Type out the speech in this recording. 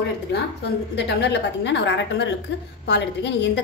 எடுத்துக்கலாம். ஸோ இந்த டம்ளரில் பார்த்தீங்கன்னா நான் ஒரு அரை டம்ளர் அளவுக்கு பால் எடுத்துருக்கேன். நீங்கள் எந்த